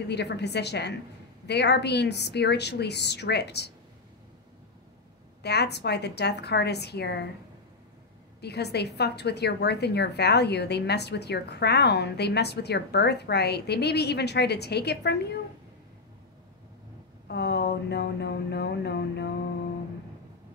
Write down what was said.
Different position. They are being spiritually stripped. That's why the Death card is here. Because they fucked with your worth and your value. They messed with your crown. They messed with your birthright. They maybe even tried to take it from you. Oh, no, no, no, no, no.